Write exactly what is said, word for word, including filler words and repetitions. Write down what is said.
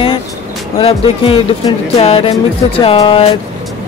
और आप देखें ये डिफरेंट अचार है, मिक्स अचार।